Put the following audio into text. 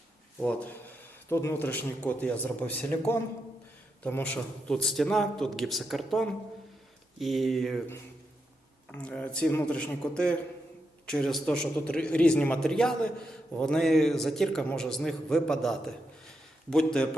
От. Тут внутрішній кут я зробив силікон, тому що тут стіна, тут гіпсокартон. І ці внутрішні кути, через те, що тут різні матеріали, затірка може з них випадати. Будьте